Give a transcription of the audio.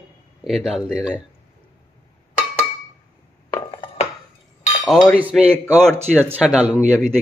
ये डाल दे रहे हैं। और इसमें एक और चीज़ अच्छा डालूंगी अभी।